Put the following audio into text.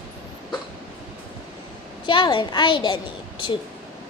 Jalen Aida need to.